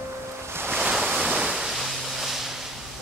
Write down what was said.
(no speech)